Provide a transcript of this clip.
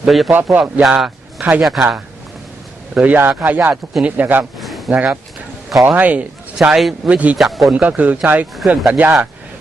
โดยเฉพาะพวกยาฆ่าหญ้าคา หรือยาฆ่าหญ้าทุกชนิดนะครับ ขอให้ใช้วิธีจักรกลก็คือใช้เครื่องตัดหญ้า